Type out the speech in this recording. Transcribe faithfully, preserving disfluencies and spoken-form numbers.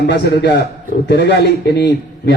Ambassador గా తిరగాలి అని మీ.